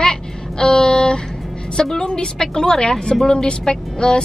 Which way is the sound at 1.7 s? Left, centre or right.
Left.